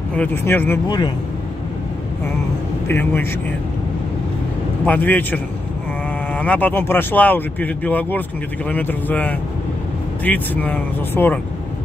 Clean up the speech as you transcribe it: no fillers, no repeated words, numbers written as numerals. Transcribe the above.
В эту снежную бурю перегонщики под вечер. Она потом прошла уже перед Белогорском, где-то километров за 30, наверное, за 40.